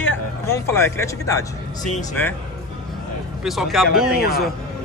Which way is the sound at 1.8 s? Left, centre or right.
Left.